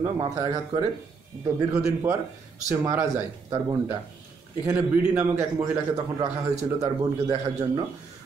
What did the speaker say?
মাথায় আঘাত করে। তো দীর্ঘদিন পর সে মারা যায় তার বোনটা। এখানে বিডি নামক এক মহিলাকে তখন রাখা হয়েছিল তার বোনকে দেখার জন্য।